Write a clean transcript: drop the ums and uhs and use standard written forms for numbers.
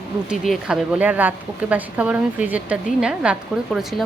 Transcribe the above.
রুটি দিয়ে খাবে বলে। আর রাত ওকে বাসি খাবার আমি ফ্রিজেরটা দিই না, রাত করে করেছিলাম।